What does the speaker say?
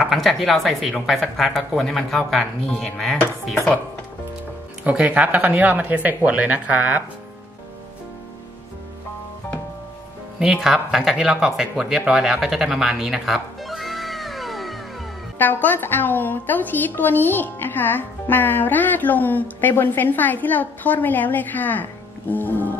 หลังจากที่เราใส่สีลงไปสักพักก็กวนให้มันเข้ากันนี่เห็นไหมสีสด โอเคครับแล้วคราวนี้เรามาเทใส่ขวดเลยนะครับ นี่ครับหลังจากที่เรากรอกใส่ขวดเรียบร้อยแล้วก็จะได้ประมาณนี้นะครับ เราก็จะเอาเจ้าชีสตัวนี้นะคะมาราดลงไปบนเฟรนช์ฟรายที่เราทอดไว้แล้วเลยค่ะ